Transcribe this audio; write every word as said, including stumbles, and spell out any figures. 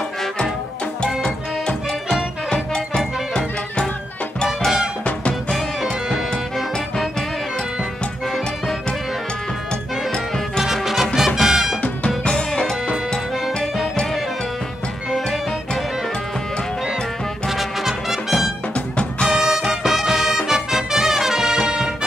(no speech)